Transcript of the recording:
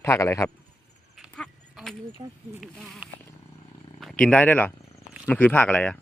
ผักอะไรครับ ผักอันนี้ก็กินได้ กินได้ด้วยเหรอ มันคือผักอะไรอะ